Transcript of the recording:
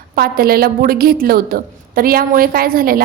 पातेल्याला बूड घेतलं होतं. तर यामुळे काय झालेलं.